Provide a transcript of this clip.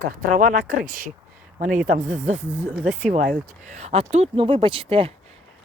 Трава на криші. Вони її там засівають. А тут, ну вибачте,